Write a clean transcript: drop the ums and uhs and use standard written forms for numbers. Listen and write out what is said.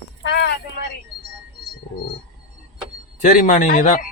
அது மாதிரி. ஓ சரிம்மா, நீ தான்.